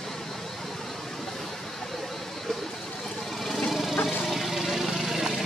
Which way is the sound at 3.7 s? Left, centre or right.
Centre.